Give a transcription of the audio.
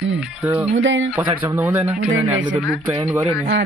त्यो हुँदैन। पछाडिसम्म त हुँदैन, किनभने हामीले त लुप त एन्ड गऱ्यो नि।